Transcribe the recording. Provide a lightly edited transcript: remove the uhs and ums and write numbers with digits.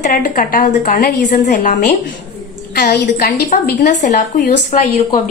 Thread cut ஆகுறதுக்கான reasons எல்லாமே. இது கண்டிப்பா பிகினர்ஸ் எல்லாருக்கும் யூஸ்ஃபுல்லா இருக்கும்.